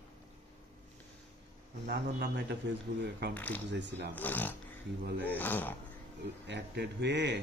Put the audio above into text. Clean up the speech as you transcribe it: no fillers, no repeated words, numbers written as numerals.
নানুর নামে একটা ফেসবুক অ্যাকাউন্ট খুলতে চাইছিলাম, কি বলে অ্যাড হয়ে।